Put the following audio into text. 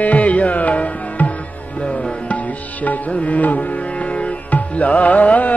या लाज शर्म।